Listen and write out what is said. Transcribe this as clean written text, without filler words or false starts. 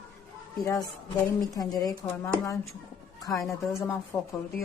Biraz derin bir tencereye koymam lazım. Çünkü kaynadığı zaman fokurduyor.